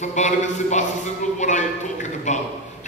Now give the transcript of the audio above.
Somebody may say, Pastor St. Louis, what are you talking about?